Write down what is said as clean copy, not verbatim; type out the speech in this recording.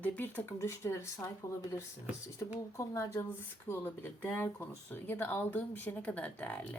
Bir takım düşüncelere sahip olabilirsiniz. İşte bu konular canınızı sıkıyor olabilir. Değer konusu ya da aldığım bir şey ne kadar değerli.